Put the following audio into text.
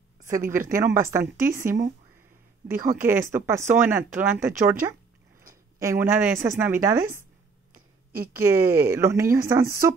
Se divirtieron bastantísimo. Dijo que esto pasó en Atlanta, Georgia, en una de esas navidades, y que los niños estaban súper